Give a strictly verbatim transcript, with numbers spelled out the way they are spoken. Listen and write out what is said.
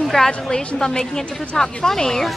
Congratulations on making it to the top twenty.